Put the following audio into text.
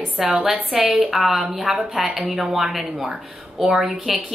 So let's say you have a pet and you don't want it anymore, or you can't keep